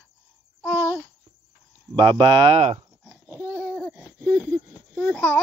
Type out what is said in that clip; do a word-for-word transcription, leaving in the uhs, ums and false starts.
बाबा।